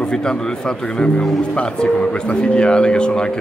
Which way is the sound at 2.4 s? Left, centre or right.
Centre.